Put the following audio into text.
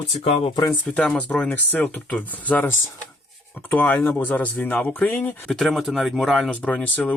Цікаво, в принципі, тема Збройних сил, тобто зараз актуальна, бо зараз війна в Україні. Підтримати навіть морально Збройні сили.